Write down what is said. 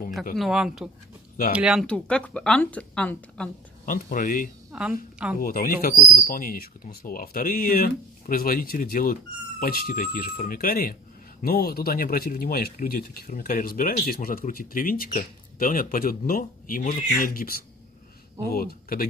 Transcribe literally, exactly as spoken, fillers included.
Как, как, ну, анту. Да. Или анту. Как ант, ант, ант. Ант, муравей. Ант, ант. Вот, а у них какое-то дополнение еще к этому слову. А вторые угу. производители делают почти такие же формикарии, но тут они обратили внимание, что люди такие формикарии разбирают, здесь можно открутить три винтика, тогда у него отпадет дно, и можно поменять гипс. О. Вот. Когда